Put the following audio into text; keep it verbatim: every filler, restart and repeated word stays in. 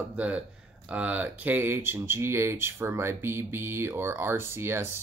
The uh, K H and G H for my B B or R C S.